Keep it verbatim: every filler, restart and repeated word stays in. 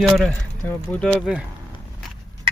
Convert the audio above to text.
Biorę do obudowy.